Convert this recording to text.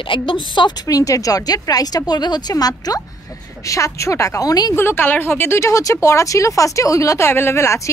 একদম সফট প্রিন্টের জর্জেট, প্রাইসটা পড়বে হচ্ছে মাত্র 700 টাকা। অনেকগুলো কালার হবে। দুইটা হচ্ছে পরা ছিল ফার্স্টে, ওইগুলো তো অ্যাভেলেবেল আছে।